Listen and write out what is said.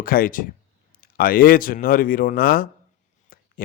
ઓળખાય છે. આ એ જ નરવીરોના.